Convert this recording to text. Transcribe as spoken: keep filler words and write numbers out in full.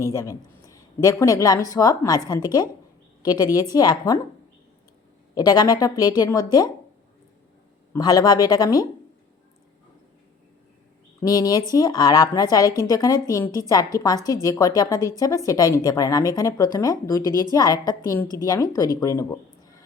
নিয়ে যাবেন। দেখুন, এগুলো আমি সব মাঝখান থেকে কেটে দিয়েছি। এখন এটাকে আমি একটা প্লেটের মধ্যে ভালোভাবে এটাকে আমি নিয়ে নিয়েছি। আর আপনারা চাইলে কিন্তু এখানে তিনটি, চারটি, পাঁচটি, যে কয়টি আপনাদের ইচ্ছা হবে সেটাই নিতে পারেন। আমি এখানে প্রথমে দুইটি দিয়েছি, আর একটা তিনটি দিয়ে আমি তৈরি করে নেব।